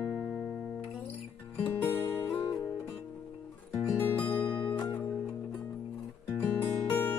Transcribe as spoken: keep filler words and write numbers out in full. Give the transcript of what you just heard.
(no speech)